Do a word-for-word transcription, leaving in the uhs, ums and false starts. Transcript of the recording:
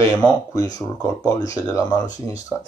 Premo qui sul col pollice della mano sinistra.